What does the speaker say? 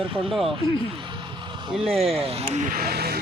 ಸೇರಿಕೊಂಡು ಇಲ್ಲಿ.